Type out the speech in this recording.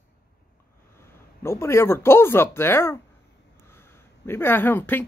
Nobody ever goes up there. Maybe I haven't paint.